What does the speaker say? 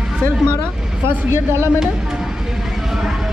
Self मारा, first gear डाला मैंने।